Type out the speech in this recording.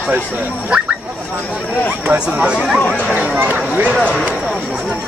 失敗しそうやな。失敗するだけ。